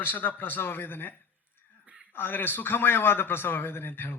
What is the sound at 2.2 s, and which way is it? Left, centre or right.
A man's voice, left.